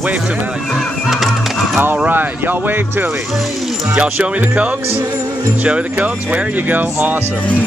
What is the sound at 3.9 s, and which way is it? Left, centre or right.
Speech, right.